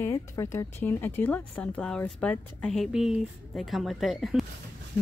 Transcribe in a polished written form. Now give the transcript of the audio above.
For 13. I do love sunflowers, but I hate bees. They come with it.